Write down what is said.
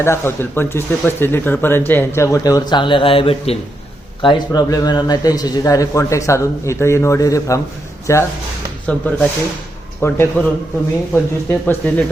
दाखवतील. 25 ते 35 लिटरपर्यंतच्या ह्यांच्या गोट्यावर चांगल्या गाया भेटतील, काहीच प्रॉब्लेम येणार नाही. त्यांच्याशी डायरेक्ट कॉन्टॅक्ट साधून इथं इनोवा डेअरी फार्मच्या संपर्काशी कॉन्टॅक्ट करून तुम्ही 25 ते 35 लिटर.